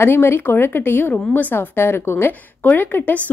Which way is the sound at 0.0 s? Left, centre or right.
Left.